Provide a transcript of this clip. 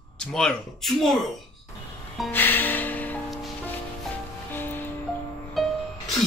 Tomorrow. Tomorrow.